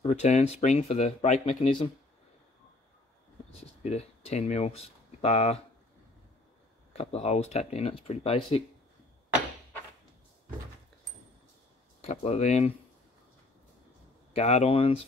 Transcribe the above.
Return spring for the brake mechanism. It's just a bit of 10 mil bar, a couple of holes tapped in it, it's pretty basic. A couple of them guard irons.